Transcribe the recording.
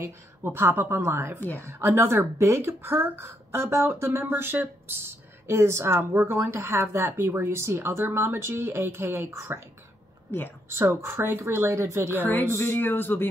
Will pop up on live. Yeah. Another big perk about the memberships is we're going to have that be where you see other Mama G, aka Craig. Yeah. So Craig-related videos. Craig videos will be